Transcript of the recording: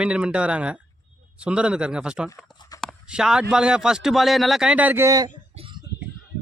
Maintain பண்ணிட்டு வராங்க. சுந்தரம் இருக்காருங்க. First one short பாலுங்க. ஃபர்ஸ்ட் பாலே நல்லா கனெக்டாக இருக்குது.